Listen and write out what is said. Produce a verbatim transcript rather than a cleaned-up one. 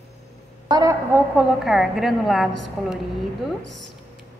Agora vou colocar granulados coloridos.